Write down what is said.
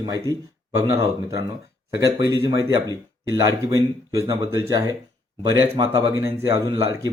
माहिती बघणार आहोत. मित्रांनो, सगळ्यात पहिली जी माहिती आपली ती लाडकी बहीण योजनाबद्दलची आहे. बऱ्याच माता भगिनींचे अजून लाडकी